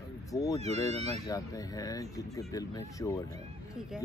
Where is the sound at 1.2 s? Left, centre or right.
Centre.